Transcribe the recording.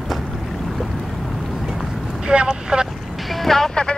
All set for